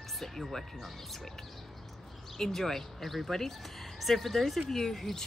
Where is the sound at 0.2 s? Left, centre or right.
Centre.